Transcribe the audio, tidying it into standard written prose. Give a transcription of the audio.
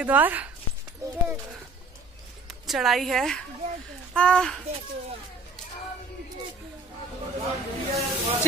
द्वार चढ़ाई है।